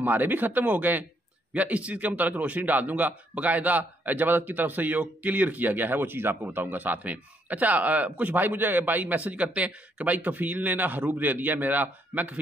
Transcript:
हमारे भी ख़त्म हो गए यार। इस चीज़ के मुतालिक रोशनी डाल दूंगा, बाकायदा जवाज़त की तरफ से ये क्लियर किया गया है, वो चीज़ आपको बताऊंगा साथ में। अच्छा, कुछ भाई मुझे भाई मैसेज करते हैं कि भाई कफ़ील ने ना हरूब दे दिया मेरा, मैं कफ़ील।